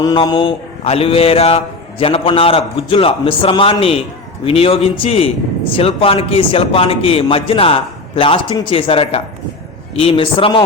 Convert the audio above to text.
సున్నము, aloe vera, జనపనార గుజ్జుల మిశ్రమాన్ని వినియోగించి శిల్పానికి శిల్పానికి మధ్యన ప్లాస్టింగ్ చేశారట. ఈ మిశ్రమం.